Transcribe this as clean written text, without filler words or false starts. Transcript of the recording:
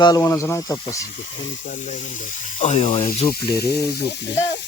कालवणाचा नाही तपास. अय अय, झोपले रे झोपले.